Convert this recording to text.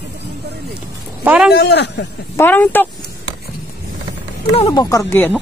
Parang tok. Wala na bang karge ano?